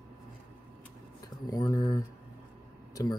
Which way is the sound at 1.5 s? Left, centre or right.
Centre.